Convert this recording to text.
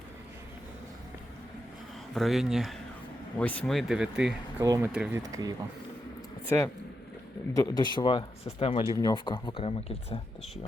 В районі 8-9 кілометрів від Києва. Це дощова система лівньовка в окреме кільце. Те, що я